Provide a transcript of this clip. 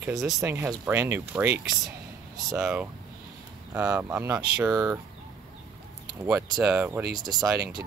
Because this thing has brand new brakes, so I'm not sure what he's deciding to